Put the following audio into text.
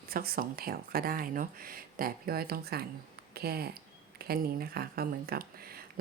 สักสองแถวก็ได้เนาะแต่พี่อ้อยต้องการแค่นี้นะคะ ก็เหมือนกับ